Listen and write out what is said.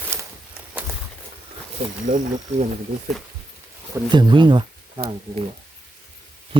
ผมเริ่มลุกยังรู้สึกคน เสียงวิ่งเหรอ ห่างจริงๆอะ